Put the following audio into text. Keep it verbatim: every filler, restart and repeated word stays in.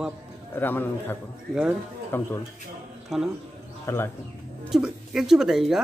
आप? रामानंद ठाकुर। घर? कमतोल। थाना? हरलाखी। एक चीज बताइएगा।